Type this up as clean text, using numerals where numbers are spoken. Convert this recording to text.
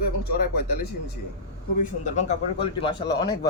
এবং চড়াই 45 ইঞ্চি, খুবই সুন্দর এবং কাপড়ের কোয়ালিটি মাশাআল্লাহ অনেক।